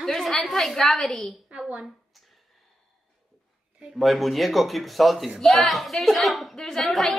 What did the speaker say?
There's anti-gravity. I won. My muñeco keeps salting. Yeah, there's anti.